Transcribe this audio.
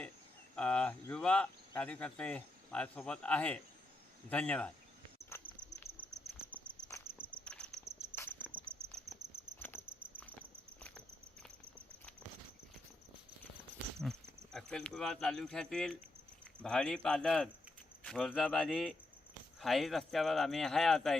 युवा कार्यकर्ते माझ्यासोबत आहे. धन्यवाद. अक्कलकुवा तालुक्यातील भाडी पादर घोरजाबारी खाई रस्त्यावर आम्ही आहे आता.